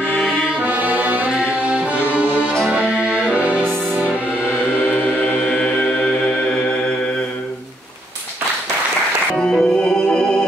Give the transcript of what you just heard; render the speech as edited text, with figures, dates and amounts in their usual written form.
Bilo bi drukčije sve.